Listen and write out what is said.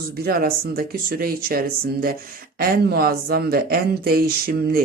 Arasındaki süre içerisinde en muazzam ve en değişimli.